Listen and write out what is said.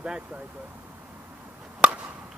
Backside, but.